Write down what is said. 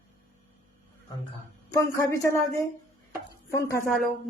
पंखा. पंखा बी चलाव दे, पंखा चालव.